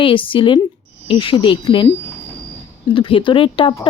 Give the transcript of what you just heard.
এসছিলেন, এসে দেখলেন, কিন্তু ভেতরের টাবটা।